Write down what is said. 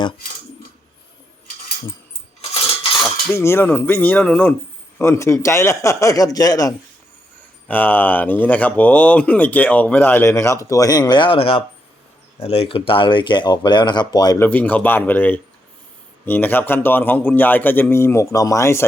อ่ะวิ่งหนีแล้วนุ่นวิ่งหนีแล้วนุ่นนุ่นนุ่นถือใจแล้ว กันแกะนั่น นี่นะครับ ผมไม่แกะออกไม่ได้เลยนะครับ ตัวแห้งแล้วนะครับ เลยคุณตาเลยแกะออกไปแล้วนะครับ ปล่อยแล้ววิ่งเข้าบ้านไปเลย นี่นะครับ ขั้นตอนของคุณยายก็จะมีหมกหน่อไม้ใส่